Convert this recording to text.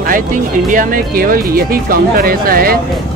I think India में केवल यही काउंटर ऐसा है।